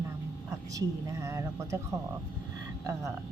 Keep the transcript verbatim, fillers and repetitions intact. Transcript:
นำผักชีนะคะ เราก็จะขอ เอ่อ